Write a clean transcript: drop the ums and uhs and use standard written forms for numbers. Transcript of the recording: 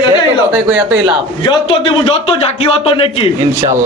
এতই লাভ। যত দিব যত জাকি অত নাকি। ইনশাআল্লাহ।